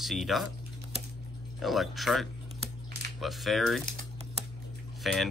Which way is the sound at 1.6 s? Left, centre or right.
Centre.